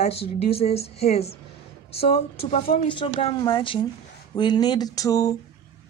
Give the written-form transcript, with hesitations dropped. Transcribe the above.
That reduces haze. So to perform histogram matching, we'll need two.